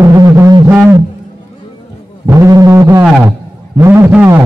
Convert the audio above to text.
दिन चाहन्छु। भोलिको मौका नम्बर 6।